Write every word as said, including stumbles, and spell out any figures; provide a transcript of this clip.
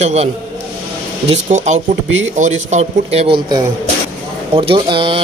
One, जिसको output B और इसका आउटपुट ए बोलते हैं। और जो।